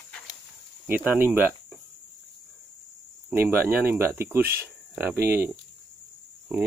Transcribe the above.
Kita nimbak. Nimbaknya nimbak tikus, tapi ini.